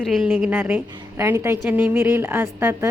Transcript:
Reel निघणार आहे. राणीताईच्या नेहमी रील असतातच.